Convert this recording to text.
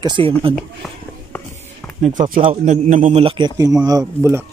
Kasi yung ano, nagpa-flower, namumulaklak yung mga bulak.